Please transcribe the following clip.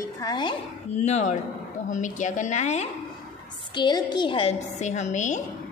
लिखा है नळ। तो हमें क्या करना है, स्केल की हेल्प से हमें।